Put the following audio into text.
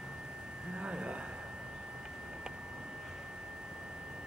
Ja, ja.